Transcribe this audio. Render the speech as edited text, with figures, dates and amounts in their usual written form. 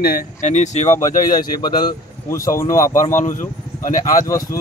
એની સેવા બજાવી જાય છે, એ બદલ હું સૌનો આભાર માનું છું. અને આ જ વસ્તુ.